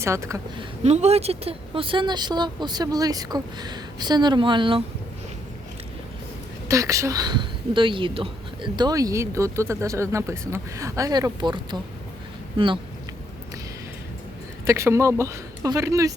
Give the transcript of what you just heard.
Десятка. Ну, бачите, усе знайшла, усе близько, все нормально. Так що доїду. Доїду. Тут навіть написано аеропорту. Ну. Так що, мама, вернусь.